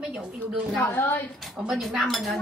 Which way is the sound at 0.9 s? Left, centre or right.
Left.